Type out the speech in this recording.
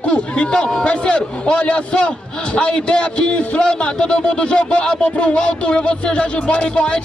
Então, parceiro, olha só a ideia que inflama. Todo mundo jogou a mão pro alto, eu vou ser Jorge Mori com a.